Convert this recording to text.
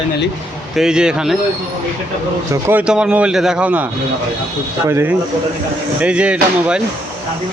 Finally. তো এই যে এখানে, তো কই তোমার মোবাইলটা দেখাও না, কই দেখি। এই যে এটা মোবাইল।